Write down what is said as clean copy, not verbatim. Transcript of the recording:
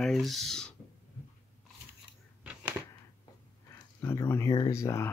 Another one here is a